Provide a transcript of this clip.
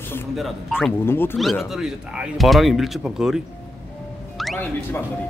첨성대라든지 잘 모르는 것 같은데. 그런 것들을 이제 딱 이제 화랑이 밀집한 거리? 화랑이 밀집한 거리.